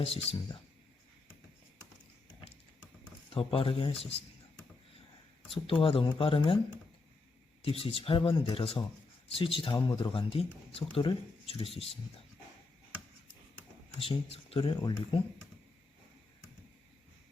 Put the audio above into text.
할 수 있습니다. 더 빠르게 할 수 있습니다. 속도가 너무 빠르면 DIP 스위치 8번을 내려서 switch down 모드로 간 뒤 속도를 줄일 수 있습니다. 다시 속도를 올리고.